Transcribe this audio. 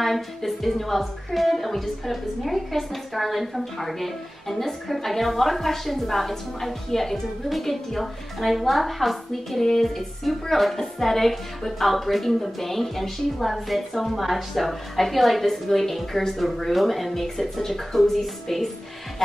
This is Noelle's crib, and we just put up this Merry Christmas garland from Target. And this crib, I get a lot of questions about. It's from IKEA. It's a really good deal, and I love how sleek it is. It's super like aesthetic without breaking the bank, and she loves it so much. So I feel like this really anchors the room and makes it such a cozy space.